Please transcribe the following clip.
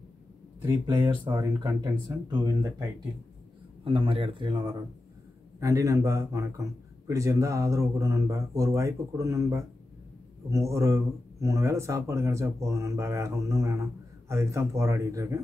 Three players are in contention to win the title, அந்த மாதிரி இடத்துலலாம் வரும். நன்றி நண்பா, வணக்கம். பிடிச்சிருந்தால் ஆதரவு கொடு நண்பா, ஒரு வாய்ப்பு கொடு நண்பா. ஒரு 3 வேளை சாப்பாடு கிடச்சா போதும் நண்பா, வேறு ஒன்றும் வேணாம். அதுக்கு தான் போராடிட்டு இருக்கேன்.